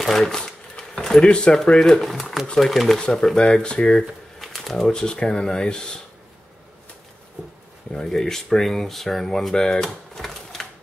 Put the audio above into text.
Parts. They do separate it, looks like, into separate bags here, which is kind of nice. You know, you got your springs are in one bag.